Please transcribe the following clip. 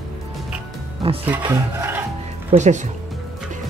Así que, pues eso.